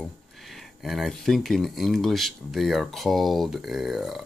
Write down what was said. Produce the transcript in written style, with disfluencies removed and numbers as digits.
And I think in English they are called.